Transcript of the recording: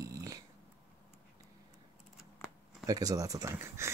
Okay, so that's a thing.